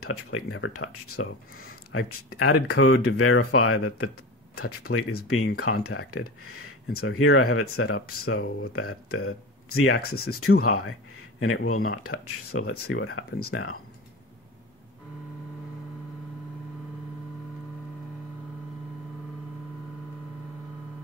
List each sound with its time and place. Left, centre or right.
0.0 s speech: left
8.4 s speech: left
8.7 s speech: left